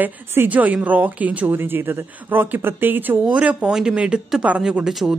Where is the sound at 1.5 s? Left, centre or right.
Right.